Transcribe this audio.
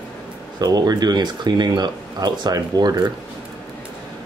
So what we're doing is cleaning the outside border.